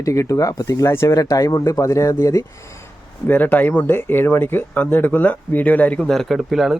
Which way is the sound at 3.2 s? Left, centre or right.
Left.